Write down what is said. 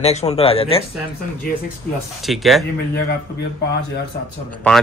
Next phone पर आ जाते हैं। Samsung J6 Plus। ठीक है। ये मिल जाएगा आपको भैया 5700 रुपए।